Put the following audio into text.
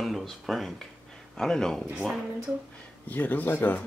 Those prank. I don't know what. Sentimental? Yeah, there's like a.